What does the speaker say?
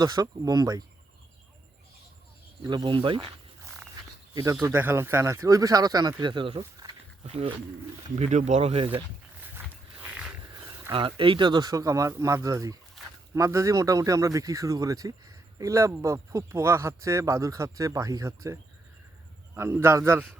দর্শক বোম্বাই, এগুলো বোম্বাই। এটা তো দেখালাম চায়না থ্রি, ওই পাশে আরও চায়না থ্রি আছে দর্শক, ভিডিও বড় হয়ে যায়। আর এইটা দর্শক আমার মাদ্রাজি, মাদ্রাজি মোটামুটি আমরা বিক্রি শুরু করেছি। এগুলা খুব পোকা খাচ্ছে, বাদুর খাচ্ছে, পাখি খাচ্ছে, আর যার যার।